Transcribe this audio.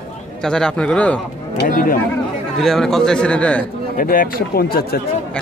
চাচারা আপনার গরু? হ্যাঁ, দুটো আমার। দুটো আমরা কত চাইছেন এটা? এটা 150 চাচ্ছি।